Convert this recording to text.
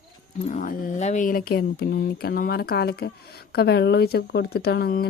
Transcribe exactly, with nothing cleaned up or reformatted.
നല്ല വെയിലൊക്കെ ആയിരുന്നു. പിന്നെ ഉണ്ണിക്കണ്ണന്മാരെ കാലൊക്കെ ഒക്കെ വെള്ളം ഒഴിച്ചൊക്കെ കൊടുത്തിട്ടാണ് അങ്ങനെ.